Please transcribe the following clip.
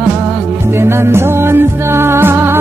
Te nan don za.